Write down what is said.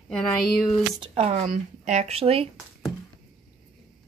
And I used, actually,